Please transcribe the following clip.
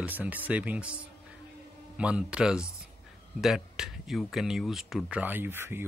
And savings mantras that you can use to drive.